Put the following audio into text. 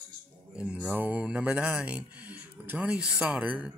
In row number 9, Johnny Sauter.